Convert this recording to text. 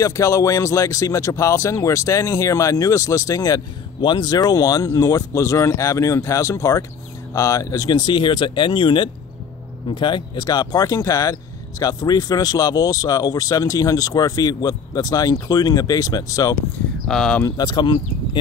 Of Keller Williams Legacy Metropolitan. We're standing here in my newest listing at 101 North Luzerne Avenue in Patterson Park. As you can see here, it's an end unit. Okay, it's got a parking pad. It's got three finished levels, over 1,700 square feet. That's not including the basement. So let's come.